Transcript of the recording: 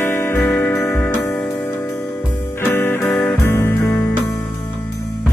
(no speech)